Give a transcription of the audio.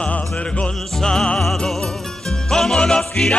Avergonzado como los.